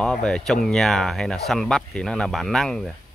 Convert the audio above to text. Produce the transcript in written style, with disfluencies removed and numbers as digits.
Về trông nhà hay là săn bắt thì nó là bản năng rồi.